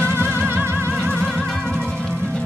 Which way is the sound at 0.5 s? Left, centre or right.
Right.